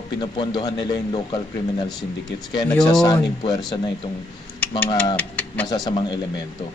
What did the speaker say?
Pinopondohan nila yung local criminal syndicates. Kaya nagsasanib puwersa na itong mga masasamang elemento.